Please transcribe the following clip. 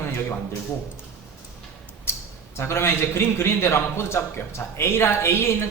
여기 만들고, 자, 그러면 이제 그림 그리는 대로 한번 코드 짜볼게요. 자, A에 있는.